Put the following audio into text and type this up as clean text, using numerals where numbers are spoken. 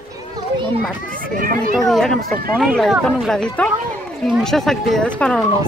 Un martes, bien bonito día que nos tocó, nubladito, nubladito. Y muchas actividades para los